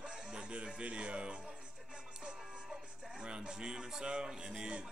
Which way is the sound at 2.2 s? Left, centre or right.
Right.